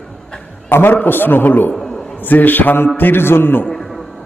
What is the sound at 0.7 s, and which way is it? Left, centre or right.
A man's voice, left.